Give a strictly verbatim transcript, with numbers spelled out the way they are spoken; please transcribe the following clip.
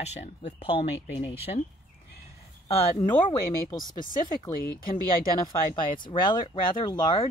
With palmate venation. Uh, Norway maple specifically can be identified by its rather, rather large